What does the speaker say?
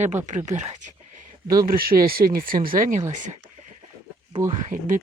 Треба прибирати. Добре, що я сьогодні цим зайнялася, бо якби.